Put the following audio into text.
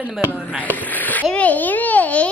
In the middle of the night.